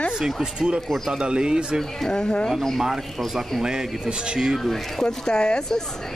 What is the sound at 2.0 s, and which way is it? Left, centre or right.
Speech, centre.